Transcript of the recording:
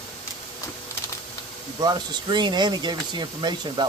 He brought us the screen and he gave us the information about